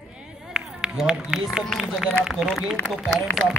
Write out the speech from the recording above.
और ये सब चीज अगर आप करोगे तो पेरेंट्स आप।